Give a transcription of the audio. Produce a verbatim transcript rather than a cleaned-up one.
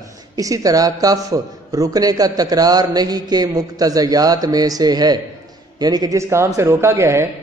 इसी तरह कफ रुकने का तकरार नहीं के मुक्तज़ियात में से है, यानी कि जिस काम से रोका गया है।